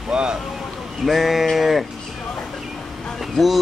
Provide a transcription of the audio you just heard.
Wow. Man.